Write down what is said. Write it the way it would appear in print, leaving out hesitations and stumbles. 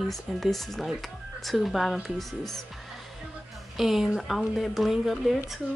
And this is like two bottom pieces. And all that bling up there too.